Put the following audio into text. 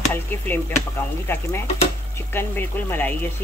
हल्के फ्लेम पे पकाऊंगी ताकि मैं चिकन बिल्कुल मलाई जैसी।